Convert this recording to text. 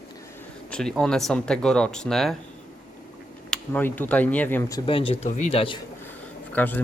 Czyli one są tegoroczne. No i tutaj nie wiem, czy będzie to widać. W każdym